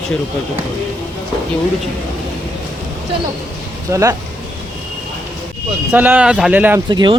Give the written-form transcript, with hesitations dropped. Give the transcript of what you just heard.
100 रुपयाची खोल एवढीची. चलो. चला चला, झालेलं आहे आमचं घेऊन.